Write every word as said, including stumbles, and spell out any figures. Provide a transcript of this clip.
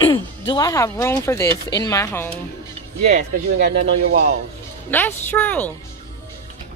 Do I have room for this in my home? Yes, because you ain't got nothing on your walls. That's true.